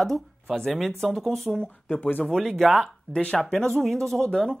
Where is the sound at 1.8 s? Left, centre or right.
Left.